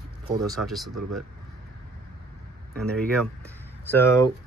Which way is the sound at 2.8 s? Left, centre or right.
Centre.